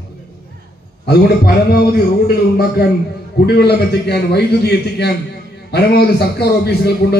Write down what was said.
അതുകൊണ്ട് പരമാവധി റോഡുകൾ ഉണ്ടാക്കാൻ, കുടിവെള്ളം എത്തിക്കാൻ, വൈദ്യുതി എത്തിക്കാൻ, പരമാവധി സർക്കാർ ഓഫീസുകൾ കൊണ്ട്.